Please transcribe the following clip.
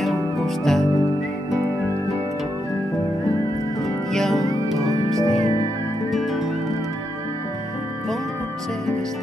Costat. I em vols dir com pot ser que